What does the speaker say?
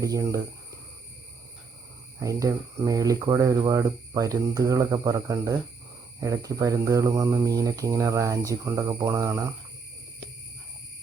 അടിക്കുന്നുണ്ട്. അതിന്റെ മേളിക്കൂടെ ഒരുപാട് പരുന്തുകളൊക്കെ പറക്കുന്നുണ്ട്. ഇടയ്ക്ക് പരുന്തുകൾ വന്ന് മീനൊക്കെ ഇങ്ങനെ റാഞ്ചിക്കൊണ്ടൊക്കെ പോണ കാണാം.